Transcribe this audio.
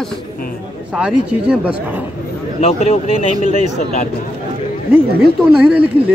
सारी चीजें बस में। नौकरी वोकरी नहीं मिल रही इस सरकार में? नहीं मिल तो नहीं रही, लेकिन।